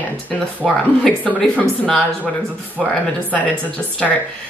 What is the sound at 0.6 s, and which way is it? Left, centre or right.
Speech, centre.